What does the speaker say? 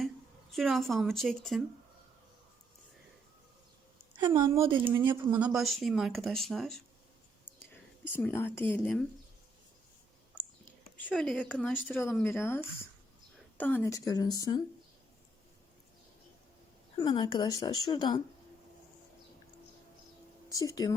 Zürafamı çektim. Hemen modelimin yapımına başlayayım arkadaşlar. Bismillah diyelim. Şöyle yakınlaştıralım biraz. Daha net görünsün. Hemen arkadaşlar şuradan çift düğüm.